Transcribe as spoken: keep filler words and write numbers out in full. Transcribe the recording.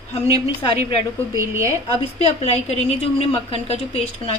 हमने अपनी सारी ब्रेडों को बेल लिया है। अब इस पर अप्लाई करेंगे जो हमने मक्खन का जो पेस्ट बना।